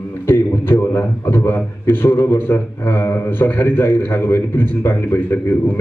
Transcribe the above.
केही हुन्थ्यो होला, अथवा यो 16 वर्ष सरकारी जागिर खाएको भए पनि पिल्सिन पाक्ने भइसक्यो।